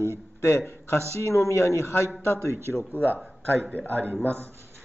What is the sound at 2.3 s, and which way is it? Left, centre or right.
Speech, right.